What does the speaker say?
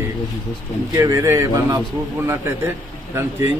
ఇంకే వేరే ఏమన్నా ప్రూఫ్ ఉన్నట్టయితే దాన్ని చేంజ్.